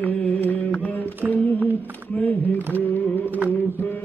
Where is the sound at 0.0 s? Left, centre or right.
Left.